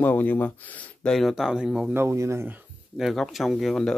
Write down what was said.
Màu nhưng mà đây nó tạo thành màu nâu như này. Đây góc trong kia còn đỡ.